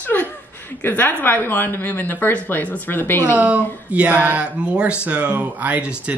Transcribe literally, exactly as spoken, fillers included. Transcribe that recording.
Because that's why we wanted to move in the first place, was for the baby. Well, yeah, but, more so I just didn't.